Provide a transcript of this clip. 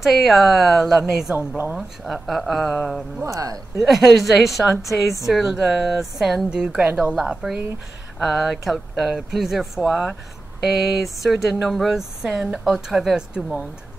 À la Maison Blanche. J'ai chanté sur la scène du Grand Ole Opry plusieurs fois et sur de nombreuses scènes au travers du monde.